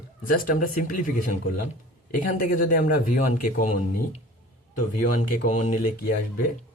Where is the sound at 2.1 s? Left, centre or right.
Left.